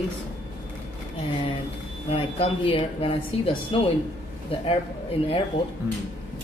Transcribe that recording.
And when I come here, when I see the snow in the airport,